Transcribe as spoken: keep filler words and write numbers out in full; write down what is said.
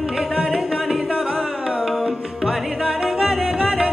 नि दा रे दा नि दा प नि दा रे ग रे ग रे।